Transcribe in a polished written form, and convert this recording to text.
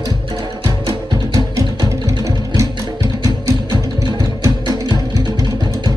(no speech)